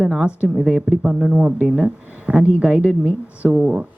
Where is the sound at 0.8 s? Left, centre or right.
Centre.